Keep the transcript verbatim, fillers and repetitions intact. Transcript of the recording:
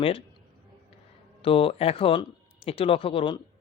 তো এখন একটু লক্ষ্য করুন।